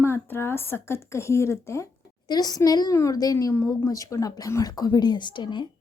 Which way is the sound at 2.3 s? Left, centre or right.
Left.